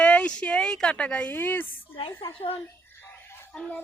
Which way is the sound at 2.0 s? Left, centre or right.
Left.